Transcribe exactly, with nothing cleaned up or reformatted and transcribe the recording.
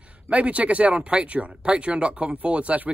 Maybe check us out on Patreon at patreon dot com forward slash.